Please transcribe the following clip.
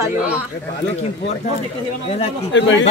Lo que importa es la actitud.